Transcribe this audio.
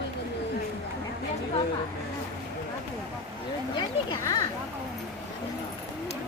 என்னைக்கா?